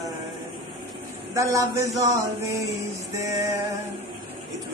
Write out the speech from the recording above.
The love is always there. It